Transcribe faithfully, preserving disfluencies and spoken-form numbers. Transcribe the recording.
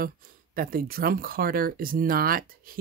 That the drum carder is not